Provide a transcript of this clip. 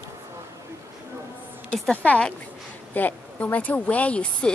It's the fact that no matter where you sit,